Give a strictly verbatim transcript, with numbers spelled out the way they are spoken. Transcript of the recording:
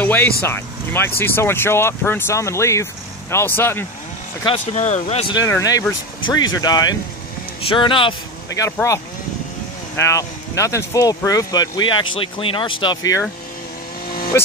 The wayside. You might see someone show up, prune some, and leave, and all of a sudden, a customer or resident or neighbor's trees are dying. Sure enough, they got a problem. Now, nothing's foolproof, but we actually clean our stuff here with